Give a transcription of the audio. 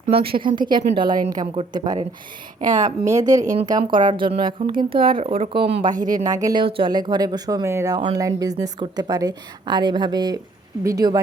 এবং সেখান থেকে আপনি ডলার ইনকাম করতে পারেন। মেয়েদের ইনকাম করার জন্য এখন কিন্তু আর ওরকম বাহিরে না গেলেও চলে, ঘরে বসেও মেয়েরা অনলাইন বিজনেস করতে পারে। আর এভাবে ভিডিও।